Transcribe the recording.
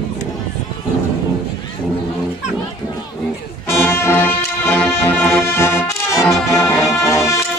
(no speech)